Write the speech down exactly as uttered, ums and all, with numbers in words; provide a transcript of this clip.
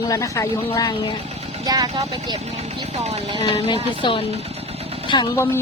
แล้วนะคะ อยู่ข้างล่างเนี่ย ย่าก็ไปเก็บแมงที่ซอนแล้ว อ่าแมงจีซอน ถังบ่มี